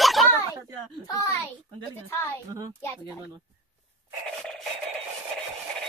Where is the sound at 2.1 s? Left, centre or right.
Left.